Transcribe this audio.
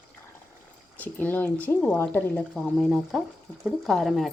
చికెన్లో నుంచి వాటర్ ఇలా ఫామ్ అయినాక ఇప్పుడు కారం యాడ్.